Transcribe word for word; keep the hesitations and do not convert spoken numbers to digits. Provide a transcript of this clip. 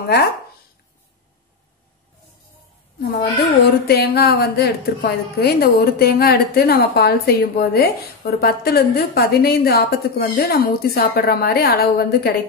நம்ம வந்து ஒரு தேங்காய் வந்து எடுத்திருக்கோம். இதுக்கு இந்த ஒரு தேங்காய் எடுத்து நம்ம பால் செய்யும் போது ஒரு பத்துல இருந்து பதினைந்து ஆப்பத்துக்கு வந்து நம்ம ஊத்தி சாப்பிடுற மாதிரி அளவு வந்து கிடைக்கும்.